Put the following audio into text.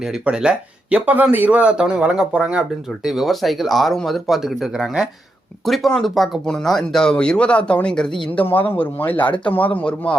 அடிப்படையில் எப்போ தான் இந்த 20வது தவணை வழங்க போகிறாங்க அப்படின்னு சொல்லிட்டு விவசாயிகள் ஆர்வம் எதிர்பார்த்துக்கிட்டு இருக்கிறாங்க. குறிப்பாக வந்து பார்க்க போகணும்னா இந்த 20வது தவணைங்கிறது இந்த மாதம் வருமா இல்லை அடுத்த மாதம் வருமா?